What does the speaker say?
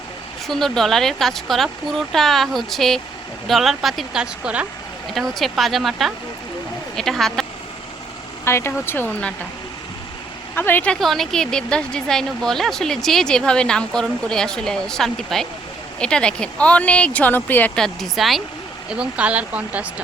সুন্দর ডলারের কাজ করা, পুরোটা হচ্ছে ডলার পাতির কাজ করা। এটা হচ্ছে পাজামাটা, এটা হাতা, আর এটা হচ্ছে ওড়নাটা। আবার এটাকে অনেকে দেবদাস ডিজাইনও বলে, আসলে যে যেভাবে নামকরণ করে আসলে শান্তি পায়। এটা দেখেন অনেক জনপ্রিয় একটা ডিজাইন এবং কালার কন্ট্রাস্টটা।